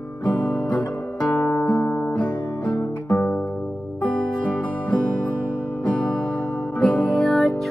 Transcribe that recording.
We are.